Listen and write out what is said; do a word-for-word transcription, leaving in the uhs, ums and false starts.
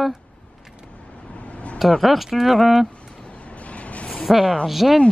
Terugsturen. Verzenden.